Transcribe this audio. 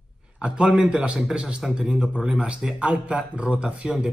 Actualmente las empresas están teniendo problemas de alta rotación de